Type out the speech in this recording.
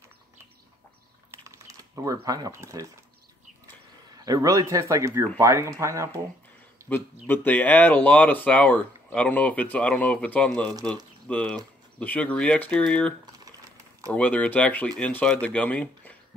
The weird pineapple taste. It really tastes like if you're biting a pineapple. But they add a lot of sour. I don't know if it's on the sugary exterior or whether it's actually inside the gummy.